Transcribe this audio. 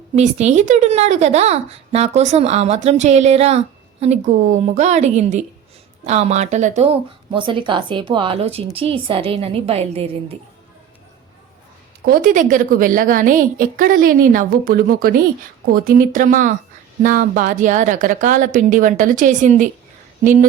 మీ స్నేహితుడున్నాడు కదా, నా కోసం ఆ మాత్రం చేయలేరా అని గోముగా అడిగింది. ఆ మాటలతో మొసలి కాసేపు ఆలోచించి సరేనని బయలుదేరింది. కోతి దగ్గరకు వెళ్ళగానే ఎక్కడలేని నవ్వు పులుముకొని, కోతి మిత్రమా, నా భార్య రకరకాల పిండి వంటలు చేసింది. నిన్ను